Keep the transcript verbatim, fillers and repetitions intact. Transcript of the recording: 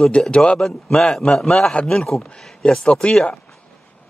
جوابا، ما, ما, ما أحد منكم يستطيع.